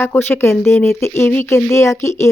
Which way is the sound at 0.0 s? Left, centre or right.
Left.